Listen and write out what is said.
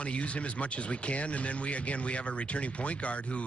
To use him as much as we can, and then we have a returning point guard who